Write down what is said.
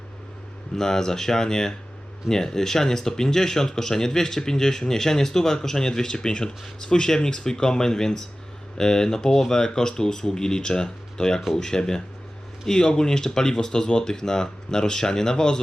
Na zasianie. Nie, sianie 150, koszenie 250, nie, sianie 100, koszenie 250. Swój siewnik, swój kombajn, więc no połowę kosztu usługi liczę to jako u siebie. I ogólnie jeszcze paliwo 100 zł na rozsianie nawozu.